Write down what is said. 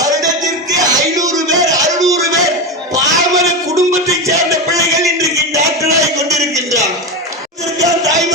வருடத்திற்கு 500 பேர் 600 பேர் பாமர குடும்பத்தை சேர்ந்த பிள்ளைகள் இன்றைக்கு டாக்டராகி கொண்டிருக்கின்றார். தாய்.